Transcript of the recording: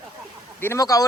Di na mo ka.